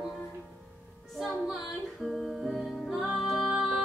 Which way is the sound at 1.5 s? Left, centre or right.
Centre.